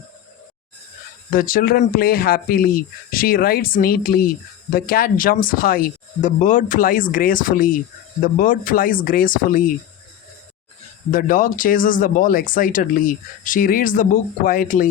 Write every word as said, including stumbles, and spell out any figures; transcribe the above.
The children play happily. She writes neatly. The cat jumps high. The bird flies gracefully. The bird flies gracefully. The dog chases the ball excitedly. She reads the book quietly.